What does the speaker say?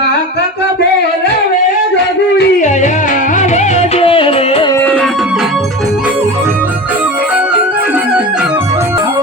કાકા બોલાવે ગગુડિયા આવજે રે.